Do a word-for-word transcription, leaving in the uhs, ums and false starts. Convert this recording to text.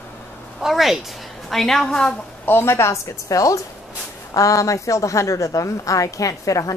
All right, I now have all my baskets filled. Um, I filled a hundred of them. I can't fit a hundred.